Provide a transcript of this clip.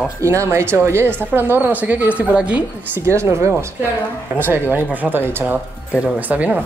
Y nada, me ha dicho, oye, estás por Andorra, no sé qué, que yo estoy por aquí, si quieres nos vemos. Claro. Pero no sabía que iba a venir, por eso no te había dicho nada. Pero ¿estás bien o no?